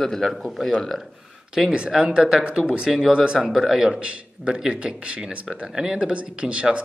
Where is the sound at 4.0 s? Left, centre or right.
Right.